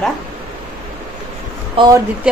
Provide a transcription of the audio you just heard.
और ଦ୍ୱିତୀୟ।